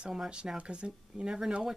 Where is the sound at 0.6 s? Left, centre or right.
Right.